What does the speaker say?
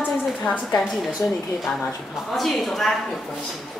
这次它是干净的，所以你可以把它拿去泡。王庆宇走开，没有关系。